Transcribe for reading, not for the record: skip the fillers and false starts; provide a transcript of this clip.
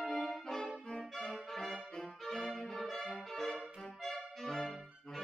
(no speech)